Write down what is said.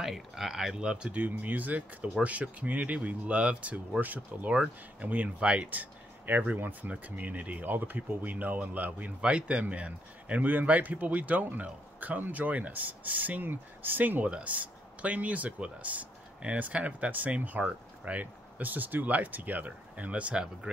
I love to do music, the worship community. We love to worship the Lord, and we invite everyone from the community, all the people we know and love. We invite them in, and we invite people we don't know. Come join us. Sing with us. Play music with us. And it's kind of that same heart, right? Let's just do life together, and let's have a great